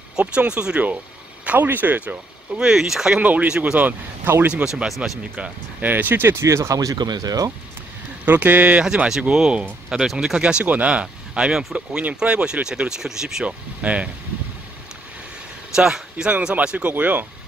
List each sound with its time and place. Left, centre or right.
0.2 s speech: right
2.7 s speech: centre
3.2 s speech: right
3.4 s speech: centre
4.4 s speech: right
4.8 s speech: centre
5.2 s speech: right
6.4 s speech: right
8.3 s speech: right
8.8 s speech: centre
13.8 s speech: right
15.7 s a man's voice: centre
16.9 s speech: right